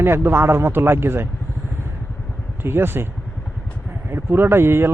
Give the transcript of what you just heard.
একদম আড়ার মতো লাগিয়ে যায়, ঠিক আছে। এটা পুরোটাই এই।